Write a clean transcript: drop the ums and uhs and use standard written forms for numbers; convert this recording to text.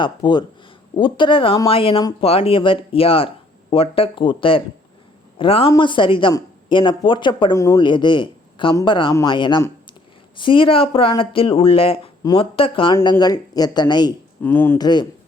தஞ்சாவூர். உத்தர ராமாயணம் பாடியவர் யார்? ஒட்டக்கூத்தர். ராமசரிதம் என போற்றப்படும் நூல் எது? கம்பராமாயணம். சீராபுராணத்தில் உள்ள மொத்த காண்டங்கள் எத்தனை? 3.